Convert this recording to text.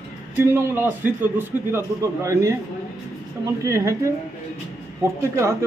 তৃণমূল আশ্রিত দুষ্কৃতীরা দুটো গাড়ি নিয়ে, এমনকি হেঁটে প্রত্যেকের হাতে।